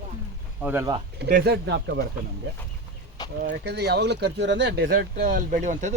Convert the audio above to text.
ಹೌದಲ್ವಾ? ಡೆಸರ್ಟ್ ಜ್ಞಾಪಕ ಬರುತ್ತೆ ನಮಗೆ. ಯಾಕಂದರೆ ಯಾವಾಗಲೂ ಖರ್ಜೂರ ಅಂದರೆ ಡೆಸರ್ಟ್ ಅಲ್ಲಿ ಬೆಳೆಯುವಂಥದ್ದು.